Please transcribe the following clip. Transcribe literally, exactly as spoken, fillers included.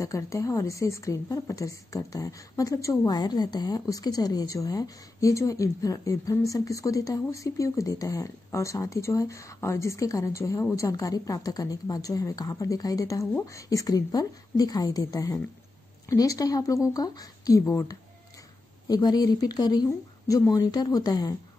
करता है और इसे स्क्रीन पर प्रदर्शित करता है। मतलब जो वायर रहता है उसके जरिए जो है ये जो इंफॉर्मेशन किसको देता है, वो C P U को देता है। और साथ ही जो है और जिसके कारण जो है वो जानकारी प्राप्त करने के बाद जो है हमें कहाँ पर दिखाई देता है, वो स्क्रीन पर दिखाई देता है। नेक्स्ट है आप लोगों का कीबोर्ड। एक बार ये रिपीट कर रही हूँ, जो मॉनिटर होता है।